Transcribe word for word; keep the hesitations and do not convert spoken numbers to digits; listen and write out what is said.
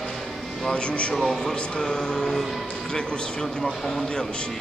Ajung și eu la o vârstă, cred că o să fie ultima Cupă Mondială și